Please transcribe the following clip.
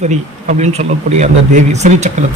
அப்படின்னு சொல்லக்கூடிய அந்த தேவி ஸ்ரீ சக்கரத்தை.